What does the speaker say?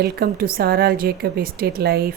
Welcome to Saral Jacob estate life.